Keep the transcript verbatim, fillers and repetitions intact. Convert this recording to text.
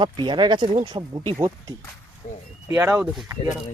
সব পেয়ারার গাছে দেখুন সব গুটি ভর্তি। পেয়ারাও দেখুন, পেয়ারা।